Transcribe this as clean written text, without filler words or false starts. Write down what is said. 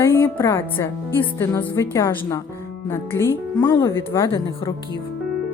Її праця істинно звитяжна на тлі маловідведених років.